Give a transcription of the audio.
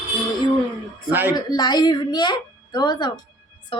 Live নিয়ে। তো।